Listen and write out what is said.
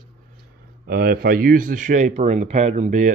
If I use the shaper and the pattern bit,